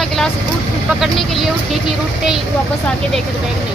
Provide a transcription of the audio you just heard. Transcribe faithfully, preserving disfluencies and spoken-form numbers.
गिलास उठ पकड़ने के लिए उठी थी, उठते ही वापस आके देखे तो बैग नहीं।